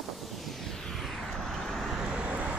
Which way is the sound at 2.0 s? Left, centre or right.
Centre.